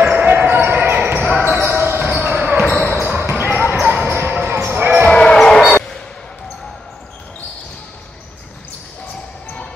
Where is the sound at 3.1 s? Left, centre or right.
Right.